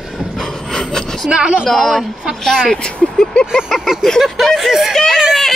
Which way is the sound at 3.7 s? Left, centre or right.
Centre.